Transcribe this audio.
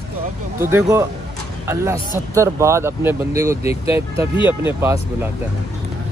तो देखो अल्लाह 70 बाद अपने बंदे को देखता है तभी अपने पास बुलाता है।